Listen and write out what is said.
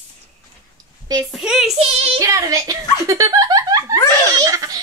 Peace. Peace. Get out of it. Peace.